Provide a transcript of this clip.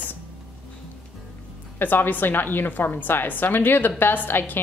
It's obviously not uniform in size, so I'm gonna do the best I can.